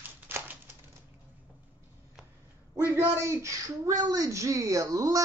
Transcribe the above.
We've got a trilogy.